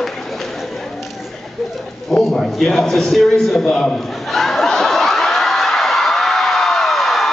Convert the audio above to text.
Oh my God. Yeah, it's a series of.